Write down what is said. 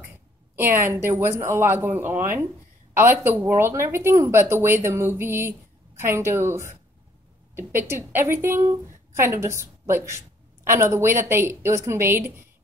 And there wasn't a lot going on. I like the world and everything, but the way the movie kind of depicted everything, kind of just like, I don't know, the way that it was conveyed.